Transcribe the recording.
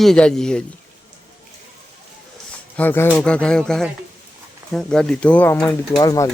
એ જાજી હે હજી. હાલ ગાયો ઘા ગાયો ઘા. ગાડી ધોવા માંડી તું હાલ મારી.